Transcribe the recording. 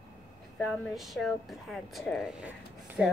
From Michelle Plantern. So.